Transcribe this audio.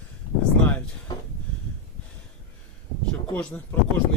Знають, що про кожний.